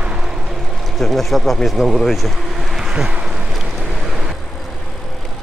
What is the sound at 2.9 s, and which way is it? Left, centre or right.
Speech, centre.